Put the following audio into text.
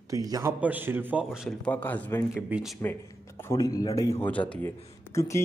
तो यहाँ पर शिल्पा और शिल्पा का हस्बैंड के बीच में थोड़ी लड़ाई हो जाती है, क्योंकि।